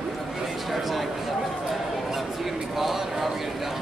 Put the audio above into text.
He starts acting up too bad. Is he gonna be calling or are we gonna?